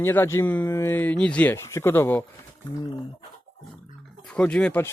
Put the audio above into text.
Nie dać im nic jeść. Przykładowo, wchodzimy, patrzymy.